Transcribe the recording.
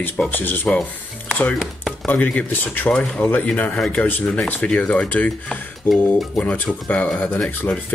These boxes as well. So I'm going to give this a try. I'll let you know how it goes in the next video that I do, or when I talk about the next load of